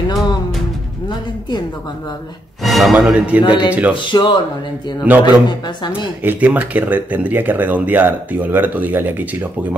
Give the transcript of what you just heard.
No, no le entiendo cuando habla. Mamá no le entiende a Kicillof. Yo no le entiendo. No, pero me pasa a mí. El tema es que tendría que redondear, tío Alberto, dígale a Kicillof, porque